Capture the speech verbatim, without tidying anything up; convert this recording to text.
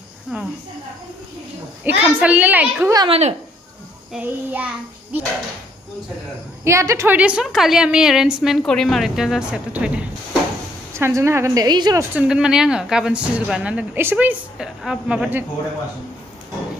অঁ, এই खामसालिनि लाइटखौ होआ मानो? ইয়াতে থৈ দেচোন, কালি আমি এৰেঞ্জমেণ্ট কৰিম। আৰু এতিয়া জাষ্ট ইয়াতে থৈ দে, सानजोंनो हागोन दे। ओइ जरावसो दोनगोन माने आङो गाबोन सिजोल बानायनानै दोनगोन एसे बै माबाजों।